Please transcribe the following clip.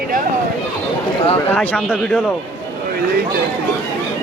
ভাই শান্ত ভিডিও লো।